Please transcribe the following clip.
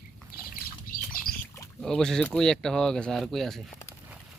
অবশেষে কই একটা পাওয়া গেছে, আর কই আছে?